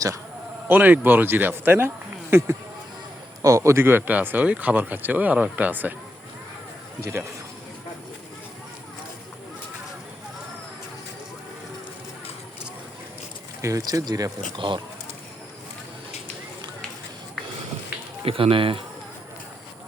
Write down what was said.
আচ্ছা, অনেক বড় জিরাফ, তাই না? ও, ওদিকেও একটা আছে, ওই খাবার খাচ্ছে, ওই আরো একটা আছে জিরাফ। এই হচ্ছে জিরাফের ঘর। এখানে।